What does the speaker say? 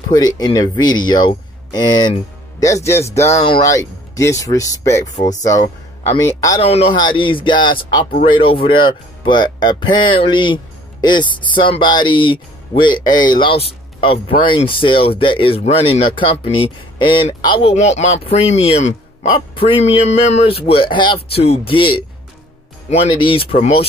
put it in the video, and that's just downright disrespectful. So, I mean, I don't know how these guys operate over there, but apparently it's somebody with a loss of brain cells that is running the company. And I would want my premium members would have to get one of these promotional